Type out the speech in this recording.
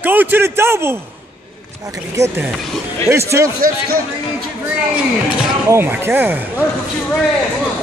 Go to the double. Not gonna get that. There's two. Oh my God.